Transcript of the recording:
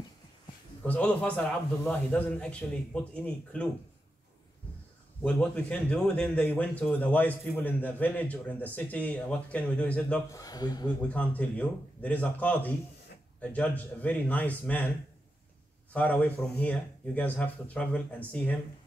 Because all of us are Abdullah. He doesn't actually put any clue. Well, what we can do, then they went to the wise people in the village or in the city. What can we do? He said, look, we can't tell you. There is a qadi, a judge, a very nice man, far away from here. You guys have to travel and see him.